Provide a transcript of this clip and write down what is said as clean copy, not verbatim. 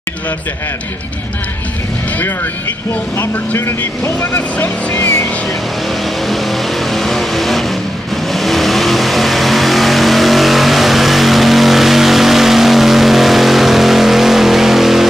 We'd love to have you. We are an equal opportunity pulling association.